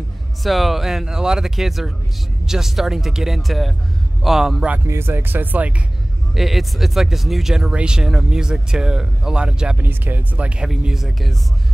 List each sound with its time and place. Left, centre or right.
0.4 s speech: centre
4.8 s speech: right
6.3 s speech: centre
9.8 s speech: right; by 11.3 s centre